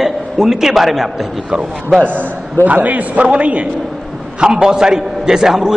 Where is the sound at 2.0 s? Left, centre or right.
Right.